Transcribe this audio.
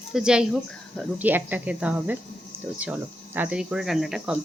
তো যাই হোক, রুটি একটা খেতে হবে। তো চলো তাড়াতাড়ি করে রান্নাটা কমপ্লিট।